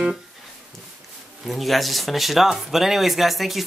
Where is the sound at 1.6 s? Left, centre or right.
Centre.